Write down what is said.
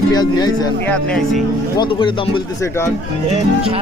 পেঁয়াজ নিয়ে আইছেন? পেঁয়াজ নিয়ে আইছি। কত করে দাম বলতেছে এটা?